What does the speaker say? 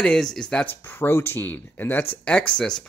That's protein, and that's excess.